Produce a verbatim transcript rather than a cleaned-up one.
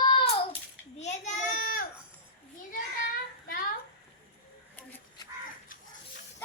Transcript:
দিয়ে যাও, দিয়ে যাও, দাও।